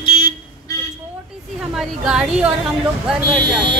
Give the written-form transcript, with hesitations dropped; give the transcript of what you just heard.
छोटी सी हमारी गाड़ी और हम लोग भर भर जाते।